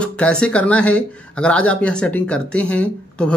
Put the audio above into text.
कैसे करना है, अगर आज आप यह सेटिंग करते हैं तो।